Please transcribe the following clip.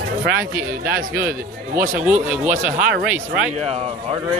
Frankie, that's good. It was a hard race, right? Yeah, hard race.